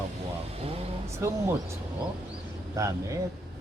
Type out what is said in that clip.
하고 섬모초, 그다음에.